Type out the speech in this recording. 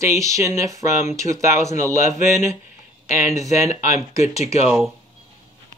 Station from 2011, and then I'm good to go.